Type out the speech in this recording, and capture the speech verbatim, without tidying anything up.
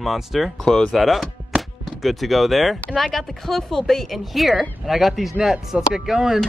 Monster. Close that up. Good to go there. And I got the colorful bait in here. And I got these nets. Let's get going.